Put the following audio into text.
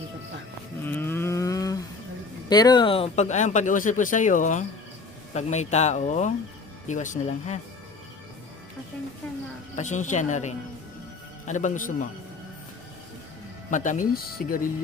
Pa. Pero pag ang pag-uusap ko sa'yo, pag may tao, iwas na lang ha. Pasensya na. Pasensya na rin. Ano bang gusto mo? Matamis? Sigarilyo?